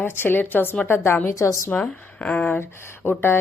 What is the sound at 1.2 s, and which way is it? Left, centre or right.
Speech, left.